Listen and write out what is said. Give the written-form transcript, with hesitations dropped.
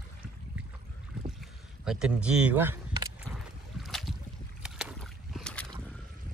Phải tinh vi quá.